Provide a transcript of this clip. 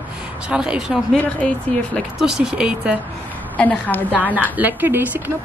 Dus we gaan nog even snel het middag eten hier. Even lekker tostietje eten. En dan gaan we daarna lekker deze knappe